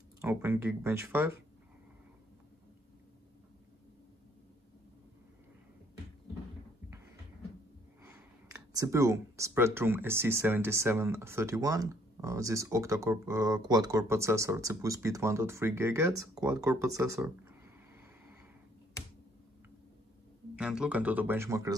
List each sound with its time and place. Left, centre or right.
0.2 s speech: centre
8.5 s speech: centre
20.5 s speech: centre